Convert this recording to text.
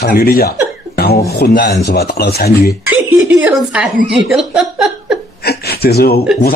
唱琉璃甲，然后混战是吧？打到残局，又残局了。这时候吴。